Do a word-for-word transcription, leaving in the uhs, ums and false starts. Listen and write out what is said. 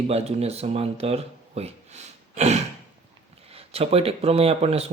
બાજુને સમાંતર હોય. છ પોઈન્ટ એક પ્રમેય આપણને શું?